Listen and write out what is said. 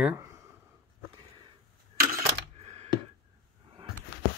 Here.